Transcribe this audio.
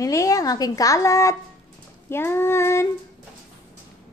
Ang aking kalat. Yan.